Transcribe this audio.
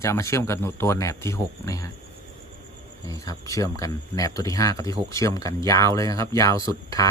จะมาเชื่อมกับตัวแหนบที่6นี่ฮะ นี่ครับเชื่อมกันแหนบตัวที่ 5 กับที่ 6 เชื่อมกันยาวเลยนะครับ ยาวสุดทา